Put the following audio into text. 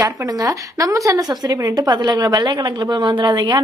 Share பண்ணுங்க. நம்ம channel subscribe பண்ணிட்டு பக்கத்துல இருக்கிற பெல் ஐக்கான கிளிக் பண்ண மறந்துடாதீங்க.